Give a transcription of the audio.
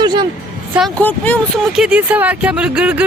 Soracağım. Sen korkmuyor musun bu kediyi severken böyle gır gır?